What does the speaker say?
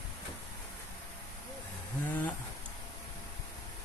Ha.